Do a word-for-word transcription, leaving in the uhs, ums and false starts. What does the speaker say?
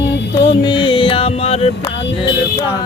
তুমি আমার প্রাণের প্রাণ।